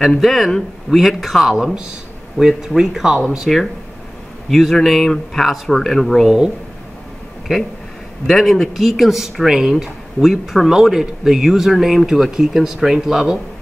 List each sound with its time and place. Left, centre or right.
0.2 s speech: centre
1.5 s speech: centre
3.5 s speech: centre
6.2 s speech: centre
8.3 s speech: centre